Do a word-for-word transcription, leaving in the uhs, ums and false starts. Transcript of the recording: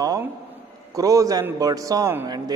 Crows and bird song and.